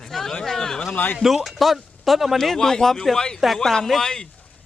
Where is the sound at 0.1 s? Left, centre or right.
Centre.